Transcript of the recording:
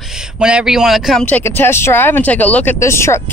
Whenever you want to come take a test drive and take a look at this truck.